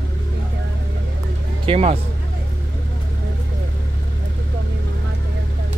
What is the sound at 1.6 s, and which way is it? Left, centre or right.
Speech, right.